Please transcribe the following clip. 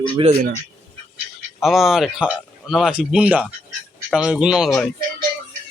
Video দিই না। আমার নাম আছে গুন্ডা, কারণ আমি গুন্ডা মতো ভাই।